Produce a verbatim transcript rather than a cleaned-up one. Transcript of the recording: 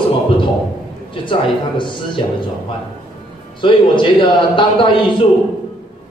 什么不同？就在于他的思想的转换。所以我觉得当代艺术。